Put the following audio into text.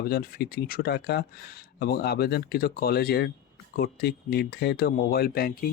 আবেদন ফি 300 টাকা এবং আবেদনকৃত কলেজের কর্তৃক নির্ধারিত মোবাইল ব্যাংকিং।